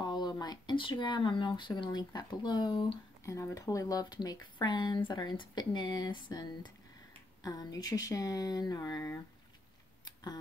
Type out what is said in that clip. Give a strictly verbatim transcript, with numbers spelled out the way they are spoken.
Follow my Instagram. I'm also gonna link that below. And I would totally love to make friends that are into fitness and um, nutrition or